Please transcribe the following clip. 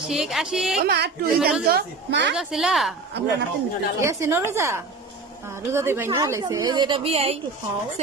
আশিক আশিক মা একটু তো মা রোজা ছিলা? আপনার নাতিন ইয়াসিন রোজা? রোজা দিয়ে ভেঙে ফেলাইছে। এই যে এটা বিয়াই।